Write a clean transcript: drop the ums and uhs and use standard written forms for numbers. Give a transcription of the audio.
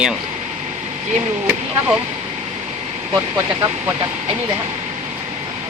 ยง จีมอยู่นี่ครับผม กดจากครับกดจากไอ้นี่เลยฮะ